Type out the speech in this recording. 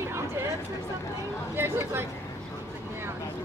Dibs or something? Yeah, she was like, yeah.